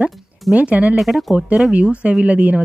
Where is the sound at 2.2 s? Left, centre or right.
Right.